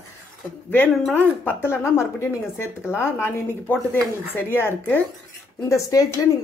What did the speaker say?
வேணும்னா பத்தலைன்னா மறுபடியும் நீங்கள் சேர்த்துக்கலாம். நான் இன்றைக்கி போட்டது எங்களுக்கு சரியாக இருக்குது. இந்த ஸ்டேஜில் நீங்கள்